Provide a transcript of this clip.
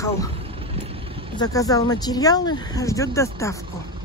Заказал материалы, ждет доставку.